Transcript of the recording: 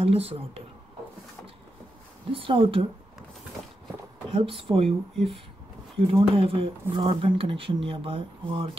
Wireless router. This router helps for you if you don't have a broadband connection nearby or